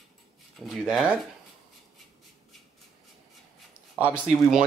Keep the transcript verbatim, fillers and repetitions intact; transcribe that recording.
And do that. Obviously, we want